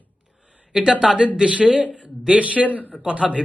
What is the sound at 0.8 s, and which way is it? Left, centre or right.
A man's voice, right.